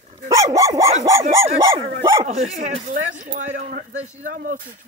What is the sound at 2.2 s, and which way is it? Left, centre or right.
Speech, right.